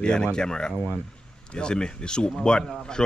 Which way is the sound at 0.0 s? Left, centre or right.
Centre.